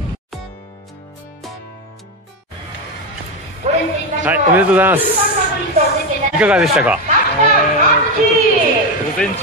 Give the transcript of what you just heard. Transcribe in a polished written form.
はい、おめでとうございます。いかがでしたか？午前中。